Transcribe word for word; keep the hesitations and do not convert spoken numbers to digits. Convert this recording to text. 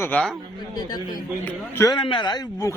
చేను అమ్మారా?